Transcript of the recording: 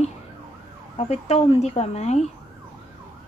เอาไปต้มดีกว่าไหม